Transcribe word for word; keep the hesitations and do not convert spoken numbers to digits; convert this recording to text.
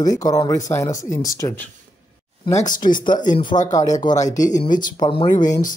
The coronary sinus instead. Next is the infracardiac variety, in which pulmonary veins